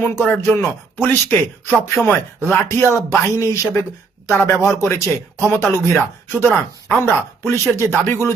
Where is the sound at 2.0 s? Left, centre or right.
Centre.